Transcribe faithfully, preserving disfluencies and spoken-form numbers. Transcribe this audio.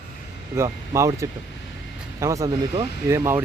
ఇదో మామిడి చెట్టు కనిపిస్తుంది మీకు, ఇదే మామిడి.